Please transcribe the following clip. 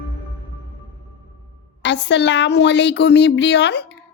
আসসালামু আলাইকুম ইব্রিয়ন।